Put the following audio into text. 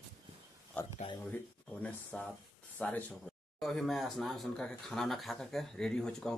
और टाइम अभी 6:45 6:30 हो। तो अभी मैं स्नान स्नान करके खाना वाना खा करके रेडी हो चुका हूँ।